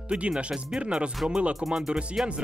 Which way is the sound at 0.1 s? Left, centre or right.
Right.